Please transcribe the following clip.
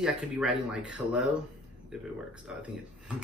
I could be writing like hello, if it works. Oh, I think it.